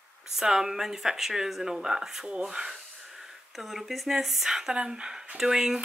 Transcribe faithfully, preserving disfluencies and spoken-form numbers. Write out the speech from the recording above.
Some manufacturers and all that for the little business that I'm doing.